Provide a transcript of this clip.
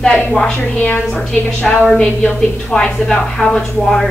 That you wash your hands or take a shower, maybe you'll think twice about how much water.